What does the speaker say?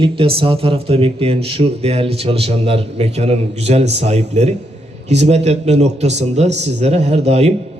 Özellikle sağ tarafta bekleyen şu değerli çalışanlar, mekanın güzel sahipleri, hizmet etme noktasında sizlere her daim.